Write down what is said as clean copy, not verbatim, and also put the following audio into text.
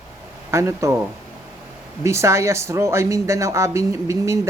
Ano to? Visayas Road, ay Mindanao Avenue,